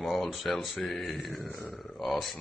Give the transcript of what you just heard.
All Chelsea, Arsenal.